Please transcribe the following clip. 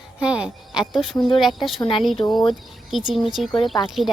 হ্যাঁ, এত সুন্দর একটা সোনালি রোদ, কিচিরমিচির করে পাখি।